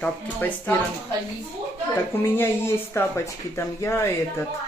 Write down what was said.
Тапки постираны. Так у меня есть тапочки, там я этот.